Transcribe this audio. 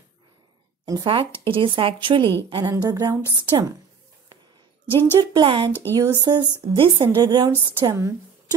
In fact, it is actually an underground stem. Ginger plant uses this underground stem to